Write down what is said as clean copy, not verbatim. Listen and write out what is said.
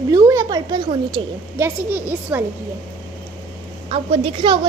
Blue या purple होनी चाहिए, जैसे कि इस वाले की है। आपको दिख रहा होगा।